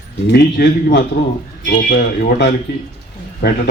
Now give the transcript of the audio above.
మీ చేతికి మాత్రం రూపాయి ఇవ్వటానికి పెట్టడానికి.